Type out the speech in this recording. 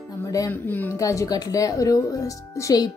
നമ്മുടെ കാജു കട്ട്ലിയുടെ ഒരു ഷേപ്പ്.